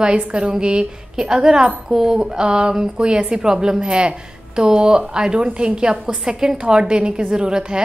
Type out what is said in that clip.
Advice करूँगी कि अगर आपको कोई ऐसी प्रॉब्लम है तो I don't think कि आपको सेकंड थॉट देने की ज़रूरत है।